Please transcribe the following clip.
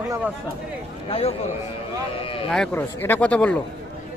গায়ক রস। এটা কত বললো?